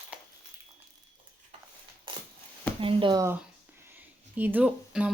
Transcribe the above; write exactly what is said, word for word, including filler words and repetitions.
And ಇದು ನಮ್ಮ.